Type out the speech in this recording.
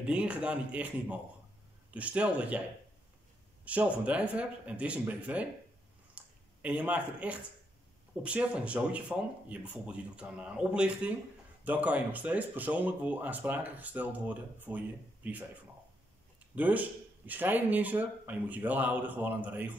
Dingen gedaan die echt niet mogen. Dus stel dat jij zelf een bedrijf hebt en het is een BV en je maakt er echt opzettelijk een zootje van. Bijvoorbeeld je doet dan aan oplichting, dan kan je nog steeds persoonlijk aansprakelijk gesteld worden voor je privévermogen. Dus die scheiding is er, maar je moet je wel houden gewoon aan de regels.